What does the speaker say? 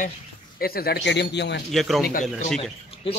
ऐसे Z KDM किए हुए हैं, ये क्रोम के अंदर, ठीक है।